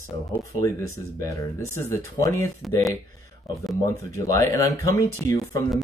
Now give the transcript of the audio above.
So hopefully this is better. This is the 20th day of the month of July, and I'm coming to you from the